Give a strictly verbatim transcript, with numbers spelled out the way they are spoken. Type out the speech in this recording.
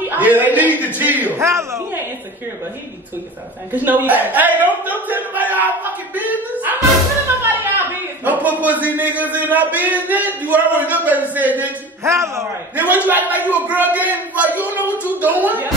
Yeah, they need to chill. Hello. He ain't insecure, but he be tweaking sometimes. Cause you know you got. Hey, hey, don't don't tell nobody our fucking business. I'm not telling nobody our business. Don't put pussy niggas in our business. You heard what the baby said, didn't you? Hello. All right. Then what you act like you a girl gang? Like you don't know what you doing? Yeah.